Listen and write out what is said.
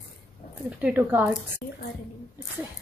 52 cards. Let's see.